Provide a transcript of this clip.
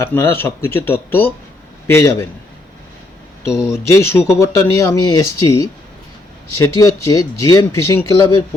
আপনারা সব কিছু তথ্য পেয়ে যাবেন। তো যেই সুখবরটা নিয়ে আমি এসছি সেটি হচ্ছে জিএম ফিশিং ক্লাবের।